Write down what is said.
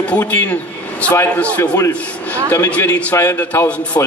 Putin, zweitens für Wulff, damit wir die 200.000 voll.